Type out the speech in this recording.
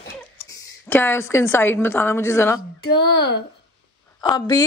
क्या है उसके इनसाइड बताना मुझे जरा। अभी।